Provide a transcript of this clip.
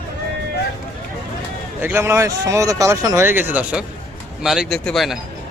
এগুলো মনে হয় সম্ভবত কালেকশন হয়ে গেছে দর্শক, মালিক দেখতে পায় না।